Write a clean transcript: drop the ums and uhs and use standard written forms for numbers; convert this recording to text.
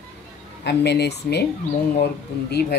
अब मैंने इसमें मूंग और बूंदी भर।